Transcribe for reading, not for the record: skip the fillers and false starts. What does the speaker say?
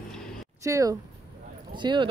Chill. Chill.